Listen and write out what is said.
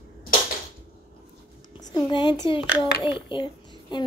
So I'm going to draw a ear and